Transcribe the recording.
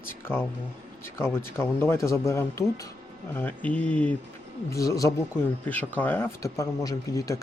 Цікаво, цікаво, цікаво. Ну, давайте заберемо тут і заблокуємо пішака F. Тепер можемо підійти.